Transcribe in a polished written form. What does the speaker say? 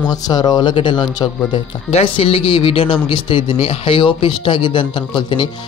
30,000 ಒಳಗಡೆ ಲಾಂಚ್ ಆಗ್ಬೋದು ಆಯ್ತಾ. ಗೈಸ್, ಇಲ್ಲಿಗೆ ಈ ವಿಡಿಯೋನ ಮುಗಿಸ್ತಾ ಇದ್ದೀನಿ. I hope ಇಷ್ಟ ಆಗಿದೆ ಅಂತ ಅನ್ಕೊಳ್ತೀನಿ.